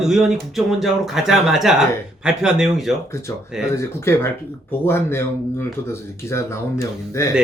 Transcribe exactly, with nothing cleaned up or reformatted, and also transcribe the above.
의원이 국정원장으로 가자마자 네. 발표한 내용이죠. 그렇죠. 네. 그래서 이제 국회에 발표, 보고한 내용을 토대로 이제 기사 나온 내용인데. 네.